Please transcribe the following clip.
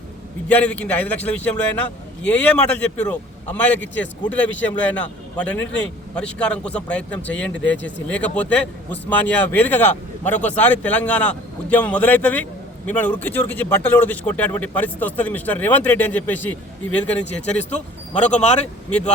విద్యానిధి కింద 5 లక్షల విషయంలో అయినా, ఏ ఏ మాటలు చెప్పారో అమ్మాయిలకు ఇచ్చే స్కూటీల విషయంలో అయినా వాటన్నింటినీ పరిష్కారం కోసం ప్రయత్నం చేయండి దయచేసి. లేకపోతే ఉస్మానియా వేదికగా మరొకసారి తెలంగాణ ఉద్యమం మొదలవుతుంది. మిమ్మల్ని ఉరికించి ఉరికించి బట్టలు కూడా తీసి కొట్టేటువంటి పరిస్థితి వస్తుంది మిస్టర్ రేవంత్ రెడ్డి అని చెప్పేసి ఈ వేదిక నుంచి హెచ్చరిస్తూ మరొక మారి మీ ద్వారా.